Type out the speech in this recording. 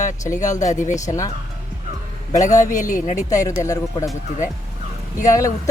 ಚಳಿಗಾಲದ ಅಧಿವೇಶನ ಬೆಳಗಾವಿಯಲ್ಲಿ ನಡೀತಾ ಇರೋದು ಎಲ್ಲರಿಗೂ ಕೂಡ ಗೊತ್ತಿದೆ. ಈಗಾಗಲೇ ಉತ್ತರ.